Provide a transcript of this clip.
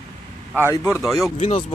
A, i Bordeaux. Wino z